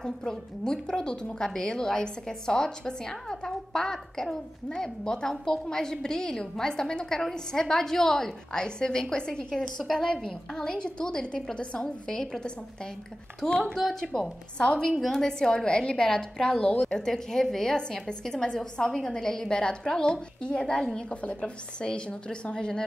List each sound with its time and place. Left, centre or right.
0.0 s a woman's voice: centre
13.9 s a woman's voice: centre